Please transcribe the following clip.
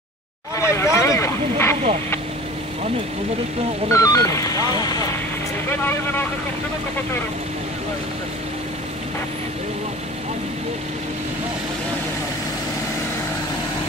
Sıkıntı burada. Ahmet, burada bekle, orada bekle. Ben aracın arka kapısını kapatıyorum.